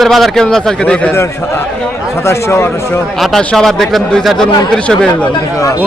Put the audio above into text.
বাজার কেমন যাচ্ছে আজকে দেখেন? 2700, 2800। 2800, আবার দেখলাম দুই চারজন 2900 বেরোলো।